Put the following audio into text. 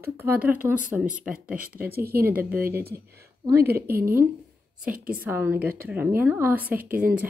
Kvadrat onsuz da müsbətləşdirəcək, yenə də böyüdəcək. Ona görə n-in 8 halını götürürəm. Yəni A 8-ci.